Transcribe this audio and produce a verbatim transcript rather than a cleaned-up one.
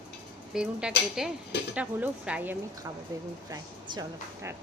বেগুনটা কেটে একটা হলেও ফ্রাই আমি খাবো, বেগুন ফ্রাই। চলো, টাটা।